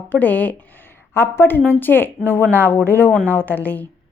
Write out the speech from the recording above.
అప్పటి నుంచే నువ్వు నా ఒడిలో ఉన్నావు తల్లి.